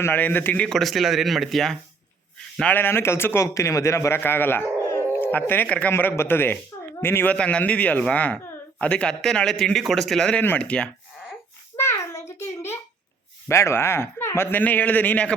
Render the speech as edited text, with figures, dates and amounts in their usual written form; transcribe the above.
ನಾಳೆಯಿಂದ ತಿಂಡಿ ಕೊಡಿಸ್ಲಿಲ್ಲ ಅಂದ್ರೆ ಏನು ಮಾಡ್ತೀಯಾ? ನಾಳೆ ನಾನು ಕೆಲ್ಸಕ್ಕೆ ಹೋಗ್ತೀನಿ, ಮಧ್ಯಾಹ್ನ ಬರೋಕ್ಕಾಗಲ್ಲ. ಅತ್ತೆನೇ ಕರ್ಕೊಂಬರಕ್ಕೆ ಬರ್ತದೆ. ನೀನು ಇವತ್ತು ಹಂಗೆ ಅಂದಿದ್ಯಲ್ವಾ, ಅದಕ್ಕೆ ಅತ್ತೆ ನಾಳೆ ತಿಂಡಿ ಕೊಡಿಸ್ಲಿಲ್ಲ ಅಂದ್ರೆ ಏನು ಮಾಡ್ತೀಯಾ? ಬೇಡ ನನಗೆ ತಿಂಡಿ. ಬೇಡವಾ? ಮತ್ತು ನಿನ್ನೆ ಹೇಳಿದೆ, ನೀನು ಯಾಕೆ?